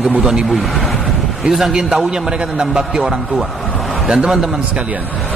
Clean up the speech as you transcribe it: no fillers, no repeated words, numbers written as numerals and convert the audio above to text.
Kebutuhan ibunya. Itu saking tahunya mereka tentang bakti orang tua. Dan teman-teman sekalian,